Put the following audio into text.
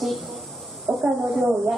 岡野亮也。